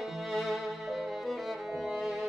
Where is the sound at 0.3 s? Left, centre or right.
Centre.